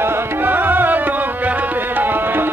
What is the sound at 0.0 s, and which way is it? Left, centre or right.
Music, right.